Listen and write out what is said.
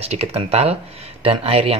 Sedikit kental, dan air yang